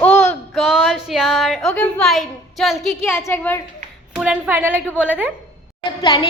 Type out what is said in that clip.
ও গশ ইয়ার, okay fine, চল কি কি আছে একবার full and final একটু বলে দে। প্ল্যানিং।